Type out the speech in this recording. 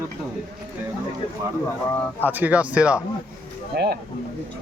আজকেকার সেরা। হ্যাঁ।